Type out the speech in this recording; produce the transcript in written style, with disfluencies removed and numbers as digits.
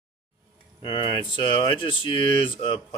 Alright, so I just use a